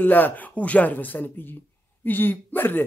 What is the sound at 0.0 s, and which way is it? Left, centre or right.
Speech, left.